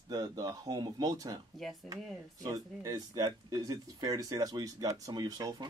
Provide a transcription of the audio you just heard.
The home of Motown. Yes, it is. So yes, it is. Is it fair to say that's where you got some of your soul from?